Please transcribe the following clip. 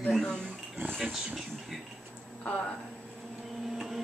But, Execute him.